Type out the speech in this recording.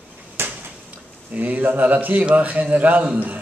Y la narrativa general.